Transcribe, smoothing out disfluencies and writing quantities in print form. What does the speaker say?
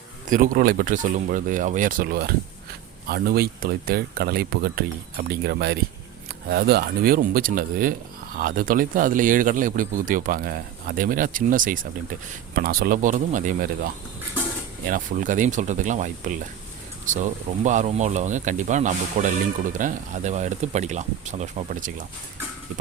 திருக்குறளை பற்றி சொல்லும் பொழுது ஔவையார் சொல்லுவார், அணுவை தொலைத்த கடலை புகற்றி அப்படிங்கிற மாதிரி. அதாவது அணுவே ரொம்ப சின்னது, அதை தொலைத்து அதில் 7 கடலை எப்படி புகுத்தி வைப்பாங்க, அதேமாதிரி அது சின்ன சைஸ் அப்படின்ட்டு. இப்போ நான் சொல்ல போகிறதும் அதேமாதிரி தான். ஏன்னா ஃபுல் கதையும் சொல்கிறதுக்கெலாம் வாய்ப்பு இல்லை. ஸோ ரொம்ப ஆர்வமாக உள்ளவங்க கண்டிப்பாக நான் புக்கோட லிங்க் கொடுக்குறேன், அதை எடுத்து படிக்கலாம், சந்தோஷமாக படிச்சுக்கலாம். இப்போ.